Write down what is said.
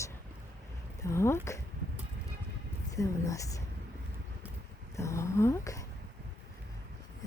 Так. Це у нас так.